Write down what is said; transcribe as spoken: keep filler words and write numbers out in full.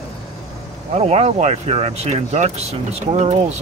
A lot of wildlife here. I'm seeing ducks and squirrels.